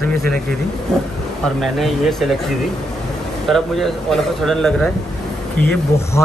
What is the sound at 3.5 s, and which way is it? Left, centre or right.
Speech, centre.